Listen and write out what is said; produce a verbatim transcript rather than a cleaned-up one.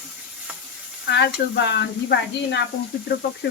आज बा ही भाजी ना आपण पितृपक्ष.